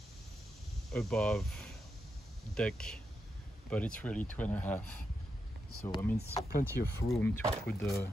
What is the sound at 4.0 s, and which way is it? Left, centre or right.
Speech, centre.